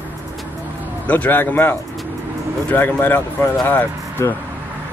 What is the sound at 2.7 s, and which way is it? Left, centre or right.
Speech, left.